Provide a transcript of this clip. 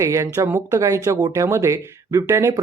यांच्या मुक्त गायीच्या गोठ्यामध्ये बिबट्याने.